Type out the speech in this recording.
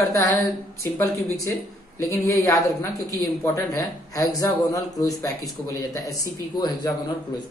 करता है simple cubic से, लेकिन ये याद रखना क्योंकि ये इंपॉर्टेंट है, hexagonal close pack इसको बोला जाता है, एससीपी को हेक्सागोनल क्लोज।